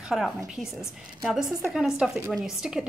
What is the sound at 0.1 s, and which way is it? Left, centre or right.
Speech, centre.